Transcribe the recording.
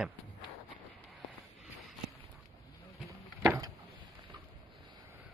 ん。